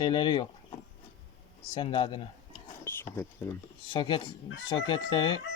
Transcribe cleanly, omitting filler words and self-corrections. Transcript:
Şeyleri yok. Sen de adını. Soketlerim. Soketleri.